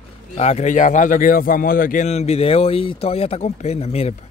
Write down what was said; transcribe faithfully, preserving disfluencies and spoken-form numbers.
Ah, creí ya rato que quedó famoso aquí en el video y todavía está con pena, mire.